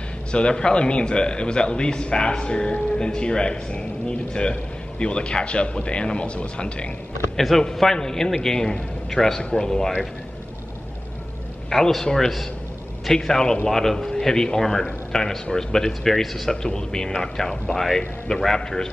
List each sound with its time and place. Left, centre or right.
0.3 s a man's voice: left
7.3 s a man's voice: centre
11.7 s a man's voice: centre